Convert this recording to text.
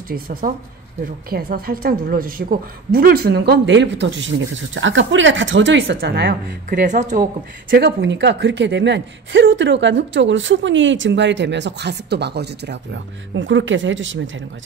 수도 있어서 이렇게 해서 살짝 눌러주시고 물을 주는 건 내일부터 주시는 게 더 좋죠. 아까 뿌리가 다 젖어 있었잖아요. 그래서 조금 제가 보니까 그렇게 되면 새로 들어간 흙 쪽으로 수분이 증발이 되면서 과습도 막아주더라고요. 그럼 그렇게 해서 해주시면 되는 거죠.